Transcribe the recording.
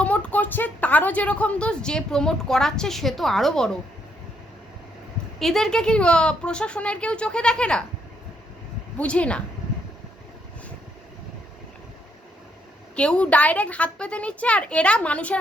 Promote করছে তারও যেরকম দোষ, যে প্রমোট করাচ্ছে সে তো আরও বড়। এদেরকে কি প্রশাসনের কেউ চোখে দেখে না? বুঝি না। কেউ ডাইরেক্ট হাত পেতে নিচ্ছে, আর এরা মানুষের।